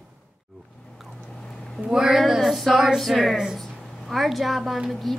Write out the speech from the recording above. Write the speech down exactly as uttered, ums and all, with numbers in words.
We're the Sorcerers. Our job on McGee.